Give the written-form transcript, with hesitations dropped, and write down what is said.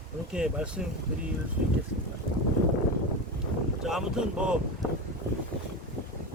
이렇게 말씀드릴 수 있겠습니다. 자, 아무튼 뭐.